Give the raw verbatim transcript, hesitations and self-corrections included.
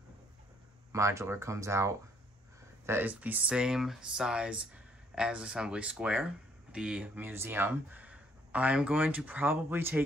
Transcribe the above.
Modular comes out. That is the same size as Assembly Square, the museum. I'm going to probably take